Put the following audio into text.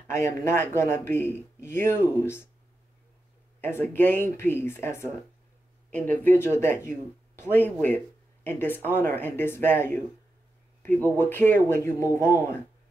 I am not going to be used as a game piece, as an individual that you play with and dishonor and disvalue. People will care when you move on.